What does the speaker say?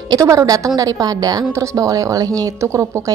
Itu baru datang dari Padang, terus bawa oleh-olehnya itu kerupuk kayak.